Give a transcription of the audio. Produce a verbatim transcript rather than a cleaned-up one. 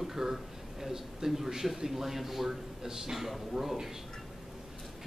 Occur as things were shifting landward as sea level rose.